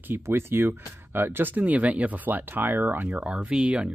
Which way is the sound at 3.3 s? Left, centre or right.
Right.